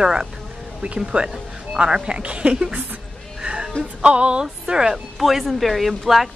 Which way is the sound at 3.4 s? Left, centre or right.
Centre.